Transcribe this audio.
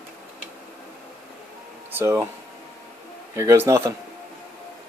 So, here goes nothing.